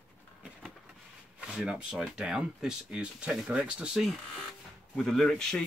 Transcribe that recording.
Is in upside down. This is Technical Xtasy with a lyric sheet.